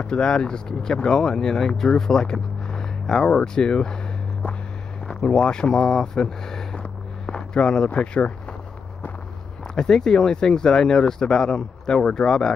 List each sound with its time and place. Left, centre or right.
0.0 s speech: centre
5.0 s speech: centre
6.8 s a sound: centre
7.9 s speech: left
9.8 s speech: centre